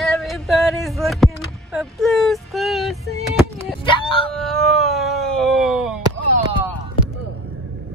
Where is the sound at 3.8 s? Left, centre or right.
Centre.